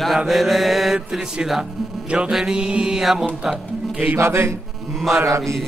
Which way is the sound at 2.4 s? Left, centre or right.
Centre.